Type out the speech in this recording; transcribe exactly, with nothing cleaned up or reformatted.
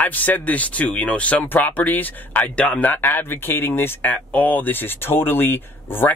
I've said this too, you know, some properties, I, I'm not advocating this at all. This is totally